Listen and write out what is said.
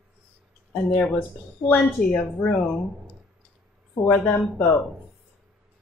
And there was plenty of room for them both.